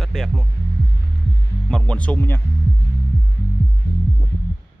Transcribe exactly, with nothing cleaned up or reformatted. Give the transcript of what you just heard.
Rất đẹp luôn. Mặt nguồn xung nha.